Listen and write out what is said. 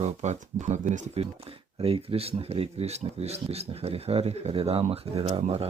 Прабхупад. Харе Кришна, Харе Кришна, Кришна Кришна, Харе Харе, Харе Рама, Харе Рама, Рама.